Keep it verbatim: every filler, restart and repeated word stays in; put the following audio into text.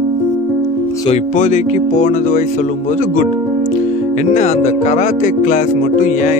So இப்போதைக்கு போனது wise சொல்லும்போது குட். என்ன அந்த கராத்தே கிளாஸ் மட்டும் ஏன்?